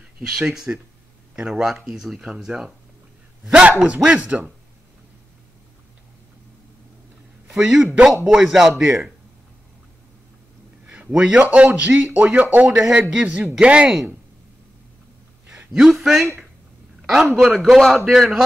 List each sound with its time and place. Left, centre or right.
0.3 s speech: centre
3.8 s speech: right
7.5 s speech: centre
10.9 s a sound: centre
11.5 s speech: right
15.5 s a sound: centre
16.0 s a man's voice: centre